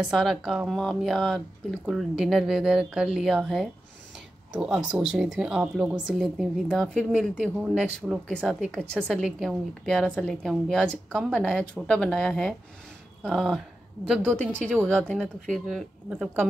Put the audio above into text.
सारा काम वाम यार बिल्कुल डिनर वगैरह कर लिया है। तो अब सोच रही थी आप लोगों से लेती हूँ विदा, फिर मिलती हूँ नेक्स्ट व्लॉग के साथ। एक अच्छा सा लेके आऊँगी, एक प्यारा सा लेके आऊँगी। आज कम बनाया, छोटा बनाया है। जब 2-3 चीज़ें हो जाती हैं ना तो फिर मतलब कम।